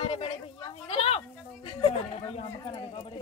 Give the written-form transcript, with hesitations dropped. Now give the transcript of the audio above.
हमारे बड़े भैया हैं, इधर आओ। अरे भैया, हमका ना देखा, बड़े।